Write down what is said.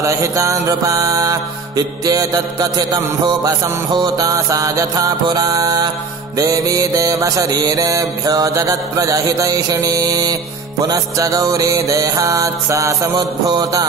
रहिता नृपा। इत्येतत्कथितं भूपसम्भूता सा यथा पुरा। देवी देवशरीरेभ्यो जगत्त्रयहितैषिणी। पुनश्च गौरी देहात् सा समुद्भूता।